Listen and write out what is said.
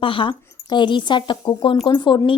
पहा, कैरीचा टक्कू कोण कोण फोडणी.